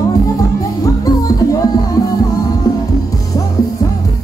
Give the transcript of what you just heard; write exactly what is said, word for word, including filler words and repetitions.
จะบอกเป็นห้องนวล